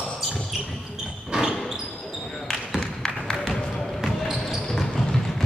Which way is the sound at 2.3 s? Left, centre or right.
Centre.